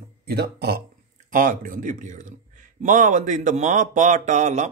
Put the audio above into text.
இதுதான் ஆ. ஆ இப்படி வந்து இப்படி எழுதணும். மா வந்து இந்த மா பா டாலாம்.